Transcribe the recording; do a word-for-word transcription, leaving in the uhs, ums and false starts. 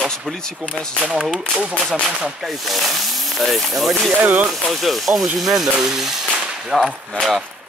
Als de politie komt, mensen zijn al overal zijn mensen aan het kijken al, hè? Hey, ja, maar die hebben gewoon zo. Amusement hier. Ja, nou ja.